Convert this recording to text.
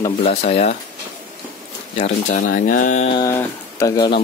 16 saya. Ya rencananya tanggal